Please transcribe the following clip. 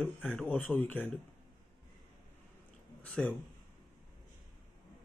And also we can save.